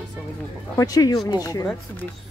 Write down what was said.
Я возьму пока. Почаевничаю. Школу брать себе.